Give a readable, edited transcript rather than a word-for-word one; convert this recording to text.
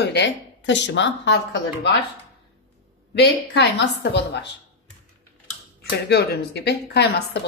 Şöyle taşıma halkaları var ve kaymaz tabanı var. Şöyle gördüğünüz gibi kaymaz tabanı.